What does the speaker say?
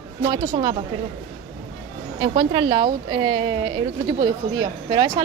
No, estos son habas, perdón. Encuentran el otro tipo de judía, pero esa.